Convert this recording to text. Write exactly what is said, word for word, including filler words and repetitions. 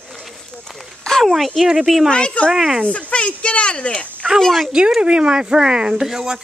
I want you to be my Michael, friend. Faith, get out of there. I want you to be my friend. You know what?